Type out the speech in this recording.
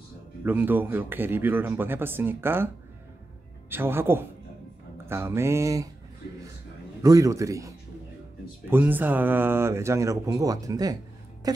룸도 이렇게 리뷰를 한번 해봤으니까 샤워하고 그 다음에 루이 로드리 본사 매장이라고 본 것 같은데.